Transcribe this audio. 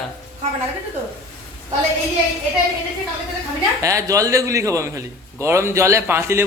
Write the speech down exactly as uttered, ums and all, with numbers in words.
খাবে না, দেখেছো তো? তাহলে এই যে এটা এনেছে, কালকে থেকে খাবি না? হ্যাঁ, জল দিয়ে গুলি খাবো আমি খালি, গরম জলে পাঁচিলে।